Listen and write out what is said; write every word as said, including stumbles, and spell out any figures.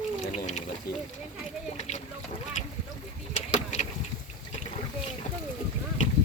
เดือนหนึ่งวันที่